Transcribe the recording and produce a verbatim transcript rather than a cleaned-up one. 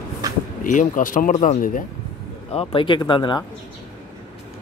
ఏం కష్టం పడుతుంది ఇది, పైకి ఎక్కుతుందినా.